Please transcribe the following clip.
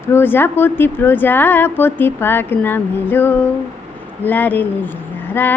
প্রজাপতি প্রজাপতি পাখনা মেলো, লারে লিলি লারা।